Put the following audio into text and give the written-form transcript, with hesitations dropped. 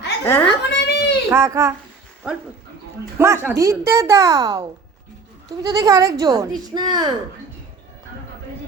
হ্যাঁ। খা খা। অল্প। মা, দিতে দাও, তুমি তো দেখি আরেকজন। দিস না।